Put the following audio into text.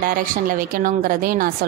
டைரெக்ஷனில் வைக்கணுங்கிறதையும் நான் சொல்கிறேன்.